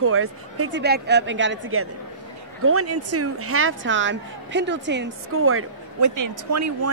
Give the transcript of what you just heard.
Course, picked it back up and got it together. Going into halftime, Pendleton scored within 21